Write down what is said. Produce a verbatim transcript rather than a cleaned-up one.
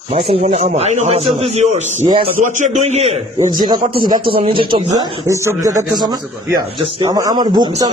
Myself মানে আমার। I know myself is yours. Yes. But what you're doing here? যেটা করতেছি দেখতেছো নিজের চোখ দিয়ে, এই চোখ দিয়ে দেখতেছো না? Yeah, just আমার আমার বুকটা।